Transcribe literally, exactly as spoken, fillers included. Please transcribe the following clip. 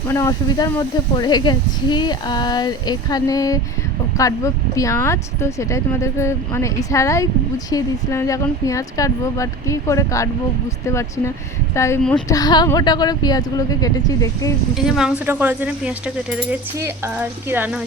মানে অসুবিধার মধ্যে পড়ে গেছি। আর এখানে কাটবো পেঁয়াজ, তো সেটাই তোমাদেরকে মানে ইশারায় বুঝিয়ে দিয়েছিলাম যে এখন পেঁয়াজ কাটবো, বাট কী করে কাটবো বুঝতে পারছি না, তাই মোটা মোটা করে পেঁয়াজগুলোকে কেটেছি দেখেই। এই যে মাংসটা করার জন্য পেঁয়াজটা কেটে রেখেছি। আর কি রান্না।